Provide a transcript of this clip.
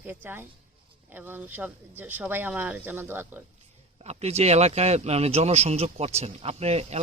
চাই এবং সবাই আমার জন্য দোয়া করবে। আপনি যে এলাকায় মানে জনসংযোগ করছেন, আপনি।